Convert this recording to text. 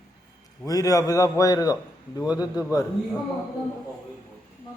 உயிர் அப்படிதான் போயிருக்கும். இப்படி ஒதுத்து பாரு.